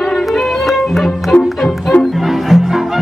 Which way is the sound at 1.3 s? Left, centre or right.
Left.